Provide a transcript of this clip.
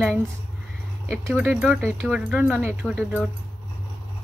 Lines, ଏଠି ଗୋଟେ dot, ଏଠି ଗୋଟେ ଡଟ୍, ନହେଲେ ଏଠି ଗୋଟେ ଡଟ୍।